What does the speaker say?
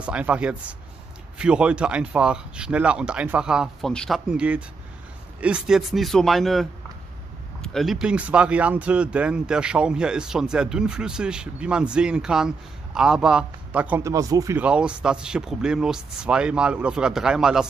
Einfach jetzt für heute einfach schneller und einfacher vonstatten geht. Ist jetzt nicht so meine Lieblingsvariante, denn der Schaum hier ist schon sehr dünnflüssig, wie man sehen kann. Aber da kommt immer so viel raus, dass ich hier problemlos zweimal oder sogar dreimal das